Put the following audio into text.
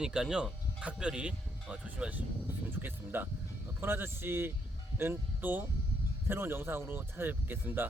니까요, 각별히 조심하시면 좋겠습니다. 폰아저씨는 또 새로운 영상으로 찾아뵙겠습니다.